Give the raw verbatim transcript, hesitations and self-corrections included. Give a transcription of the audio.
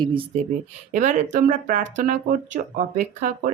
জিনিস দেবে। এবারে তোমরা প্রার্থনা করছো, অপেক্ষা করে।